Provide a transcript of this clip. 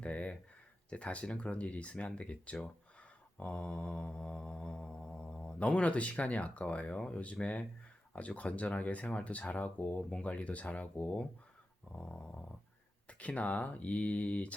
이제 다시는 그런 일이 있으면 안 되겠죠. 너무나도 시간이 아까워요. 요즘에 아주 건전하게 생활도 잘하고 몸 관리도 잘하고, 특히나 이